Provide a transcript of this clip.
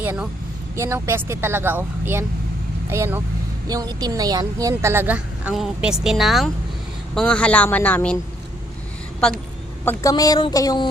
Ayan oh. Yan ang peste talaga oh. Ayan. Ayan oh. Yung itim na yan, yan talaga ang peste ng mga halaman namin. Pagka mayroon kayong